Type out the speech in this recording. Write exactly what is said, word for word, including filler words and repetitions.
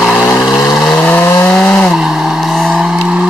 (no speech)